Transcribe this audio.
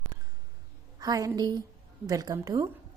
Hi అండి, welcome to.